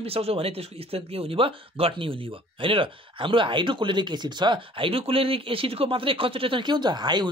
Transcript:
मिसाउँछौँ भने त्यसको स्ट्रेन्थ के हुने भयो? घट्ने हुने भयो, होइन र? हाम्रो हाइड्रोक्लोरिक एसिड छ, हाइड्रोक्लोरिक एसिडको मात्रै कन्सन्ट्रेसन के हुन्छ? हाई।